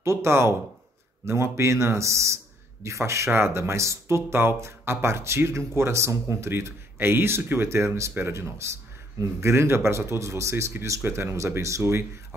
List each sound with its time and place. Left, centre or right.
0.0 s a man's voice: right